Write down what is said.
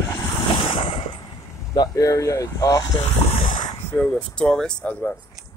That area is often filled with tourists as well.